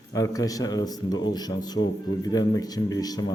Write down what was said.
Arkadaşlar arasında oluşan soğukluğu gidermek için bir işlem.